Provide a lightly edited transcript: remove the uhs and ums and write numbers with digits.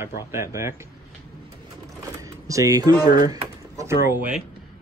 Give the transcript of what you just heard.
I brought that back. It's a Hoover throwaway.